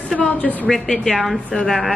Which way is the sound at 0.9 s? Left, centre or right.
Centre.